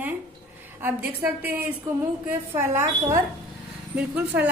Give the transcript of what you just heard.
आप देख सकते हैं इसको मुंह के फैलाकर, बिल्कुल फैला।